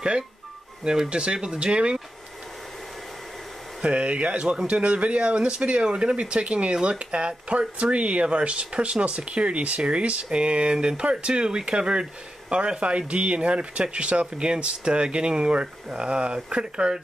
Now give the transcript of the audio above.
Okay, now we've disabled the jamming. Hey guys, welcome to another video. In this video, we're going to be taking a look at part 3 of our personal security series. And in part 2, we covered RFID and how to protect yourself against getting your credit cards.